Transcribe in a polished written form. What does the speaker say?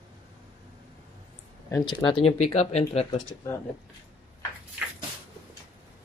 And check natin yung pickup and fretless check natin.